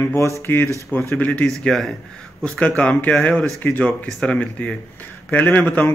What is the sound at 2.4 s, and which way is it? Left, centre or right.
Speech, left.